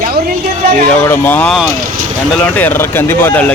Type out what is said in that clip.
ఇది ఒకడు మొహం ఎండలో ఉంటే ఎర్ర కందిపోతాడు.